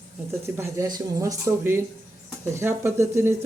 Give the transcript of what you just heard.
तर ती भाजी अशी मस्त होईल. तर ह्या पद्धतीने.